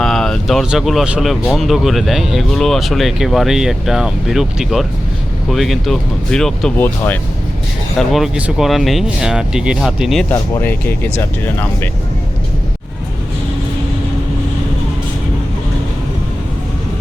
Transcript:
দরজাগুলো আসলে বন্ধ করে দেয়। এগুলো আসলে একেবারেই একটা বিরক্তিকর, খুবই কিন্তু বিরক্ত বোধ হয়। তারপরও কিছু করার নেই, টিকিট হাতে নিয়ে তারপরে একে একে যাত্রীরা নামবে।